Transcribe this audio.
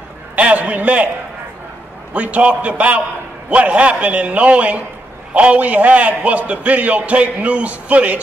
As we met, we talked about what happened and knowing all we had was the videotape news footage.